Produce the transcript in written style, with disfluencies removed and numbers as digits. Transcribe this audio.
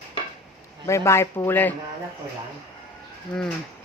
บายบายปู่เลย มาแล้วคนหลัง อืม